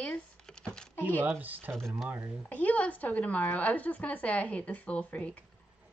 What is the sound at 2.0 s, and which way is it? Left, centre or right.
Speech, right.